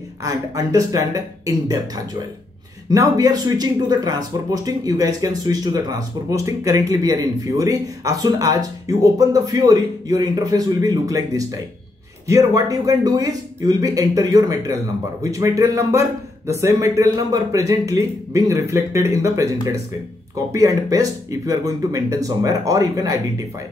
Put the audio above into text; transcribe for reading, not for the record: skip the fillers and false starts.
And understand in depth as well. Now we are switching to the transfer posting. You guys can switch to the transfer posting. Currently we are in Fiori. As soon as you open the Fiori, your interface will be look like this type. Here what you can do is you will be enter your material number. Which material number? The same material number presently being reflected in the presented screen. Copy and paste if you are going to maintain somewhere, or you can identify.